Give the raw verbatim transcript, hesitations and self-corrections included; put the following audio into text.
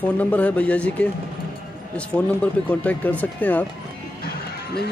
Phone number है भैया जी के, इस फ़ोन नंबर पे कांटेक्ट कर सकते हैं आप। नहीं।